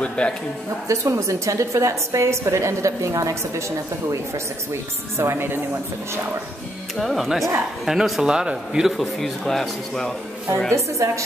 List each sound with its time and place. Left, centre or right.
0.0 s speech: centre
0.8 s a woman's voice: right
5.1 s a woman's voice: right
7.0 s speech: centre
9.0 s a man's voice: centre
10.7 s a woman's voice: right